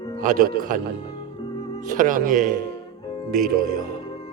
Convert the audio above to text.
아득한 사랑의 미로여.